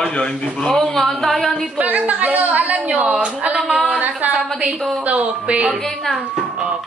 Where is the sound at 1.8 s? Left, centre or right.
Right.